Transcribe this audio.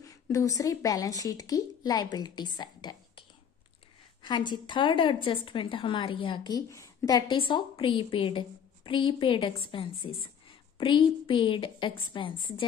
दूसरी balance sheet की liability side आएगी। हाँ जी, थर्ड एडजस्टमेंट हमारी आ गई, that is of prepaid expenses। Prepaid expense।